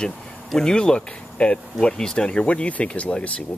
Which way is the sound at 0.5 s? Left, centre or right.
Centre.